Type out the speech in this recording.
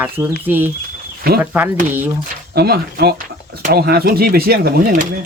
504 มันฝันดีอยู่ เอามา เอา 504 ไปเสี่ยง แต่มันยังไงแม่